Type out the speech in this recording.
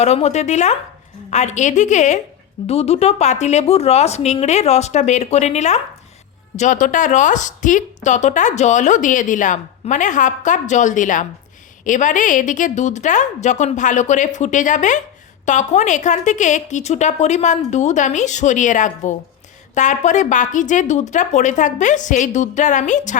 গরম হতে দিলাম। আর এদিকে দুটো পাতিলেবুর রস নিংড়ে রসটা বের করে নিলাম। যতটা রস ঠিক ততটা জলও দিয়ে দিলাম, মানে হাফ কাপ জল দিলাম। এবারে এদিকে দুধটা যখন ভালো করে ফুটে যাবে তখন এখান থেকে কিছুটা পরিমাণ দুধ আমি সরিয়ে রাখবো। তারপরে বাকি যে দুধটা পড়ে থাকবে সেই দুধটার আমি।